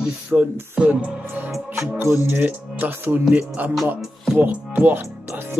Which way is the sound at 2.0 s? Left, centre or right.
Right.